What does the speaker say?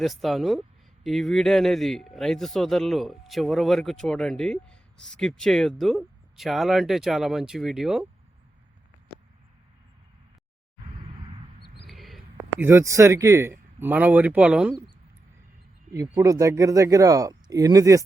ఇస్తాను. ఈ వీడియో అనేది రైతు సోదరులు చివరి వరకు చూడండి, స్కిప్ చేయొద్దు. చాలా అంటే చాలా మంచి వీడియో. ఇది వచ్చేసరికి మన వరి పొలం. ఇప్పుడు దగ్గర దగ్గర ఎన్ని తీస్తాను.